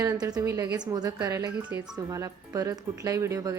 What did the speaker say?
नंतर तुम्ही लगेच मोदक करायला घेतले, तुम्हाला परत कुठलाही व्हिडिओ बघायचा.